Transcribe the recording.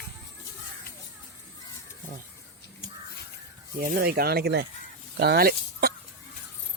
എന്നതായി കാണിക്കുന്നേ? കാല്.